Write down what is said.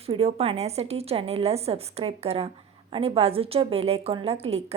Video पाहण्यासाठी चॅनेलला subscribe करा आणि बाजूच्या बेल आयकॉनला क्लिक करा.